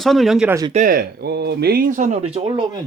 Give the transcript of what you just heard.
선을 연결하실 때 메인 선으로 이제 올라오면.